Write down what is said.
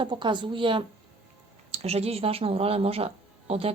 Pokazuje, że dziś ważną rolę może odegrać.